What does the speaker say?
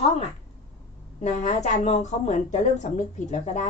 ห้องอะนะคะอาจารย์มองเขาเหมือนจะเริ่มสำนึกผิดแล้วก็ได้